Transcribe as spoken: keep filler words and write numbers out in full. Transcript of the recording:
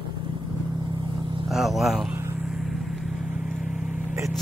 Oh, wow. It's